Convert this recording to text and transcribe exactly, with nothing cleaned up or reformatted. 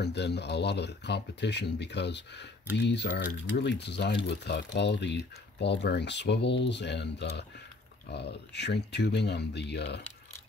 Than a lot of the competition because these are really designed with uh, quality ball bearing swivels and uh, uh, shrink tubing on the uh,